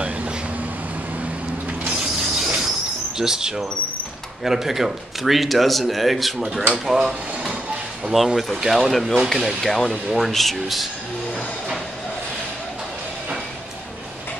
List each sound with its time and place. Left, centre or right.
2.0 s vehicle: centre
3.2 s speech: centre
8.5 s speech: centre